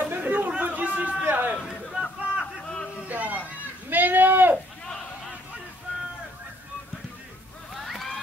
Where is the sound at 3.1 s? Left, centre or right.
Right.